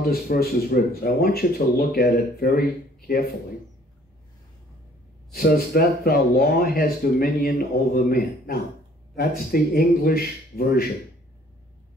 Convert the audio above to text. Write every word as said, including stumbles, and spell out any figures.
This verse is written. I want you to look at it very carefully. It says that the law has dominion over man. Now, that's the English version.